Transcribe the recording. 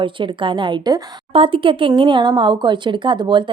കുഴച്ചെടുക്കാനായിട്ട്. ചപ്പാത്തിക്കൊക്കെ എങ്ങനെയാണോ മാവ് കുഴച്ചെടുക്കുക അതുപോലെ.